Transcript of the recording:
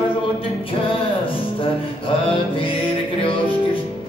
Живут часто, а перекрестки.